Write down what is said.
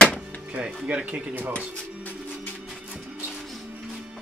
Okay, you got a kink in your hose.